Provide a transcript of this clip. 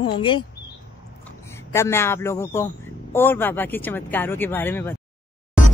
होंगे तब मैं आप लोगों को और बाबा के चमत्कारों के बारे में बता।